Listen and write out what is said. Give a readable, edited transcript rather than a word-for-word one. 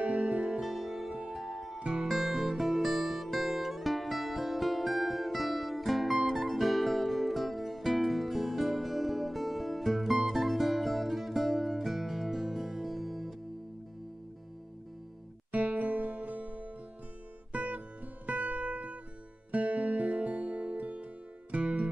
(no speech)